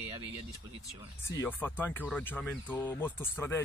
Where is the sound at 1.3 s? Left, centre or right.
Centre.